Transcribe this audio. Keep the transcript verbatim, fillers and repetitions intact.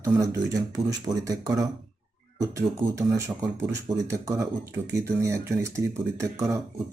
তোমরা দুইজন পুরুষ পরিত্যাগ করো। উত্রুকু, তোমরা সকল পুরুষ পরিত্যাগ করো। উত্রুকি, তুমি একজন স্ত্রী পরিত্যাগ করো।